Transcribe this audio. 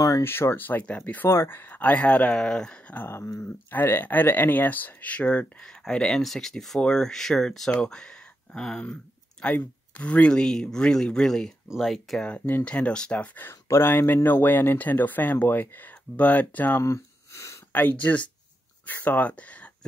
Orange shorts like that before. I had an NES shirt, I had an N64 shirt, so I really, really, really like Nintendo stuff. But I am in no way a Nintendo fanboy. But I just thought